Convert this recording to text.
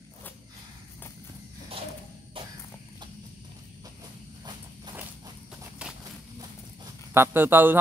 Tập từ từ.